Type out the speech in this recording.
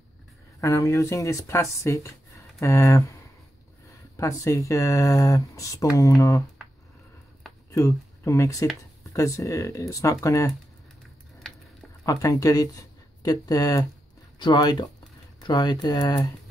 And I'm using this plastic spoon or to mix it, because it's not gonna, I can get the dried.